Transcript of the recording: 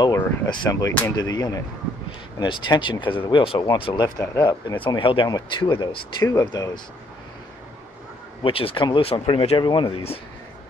Lower assembly into the unit. And there's tension because of the wheel, so it wants to lift that up. And it's only held down with two of those. Two of those, which has come loose on pretty much every one of these.